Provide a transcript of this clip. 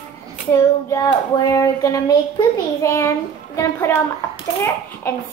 So we're gonna make poopies and we're gonna put them up there and